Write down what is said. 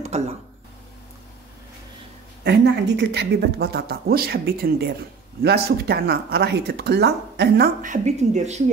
تقلى. هنا عندي ثلاث حبيبات بطاطا. واش حبيت ندير؟ La soupe تاعنا راهي تتقلى. هنا حبيت ندير شوية.